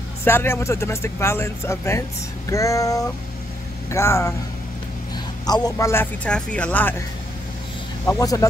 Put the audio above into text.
Saturday, I went to a domestic violence event. Girl, God, I walk my Laffy Taffy a lot. I went to another.